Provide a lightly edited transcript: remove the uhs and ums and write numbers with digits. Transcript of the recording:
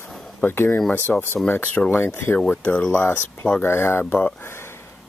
But giving myself some extra length here with the last plug I had. But